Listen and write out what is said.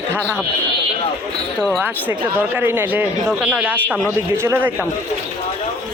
খারাপ। তো আসছে একটা দরকারই নাইলে, দরকার না হলে আসতাম, নদী দিয়ে চলে যাইতাম।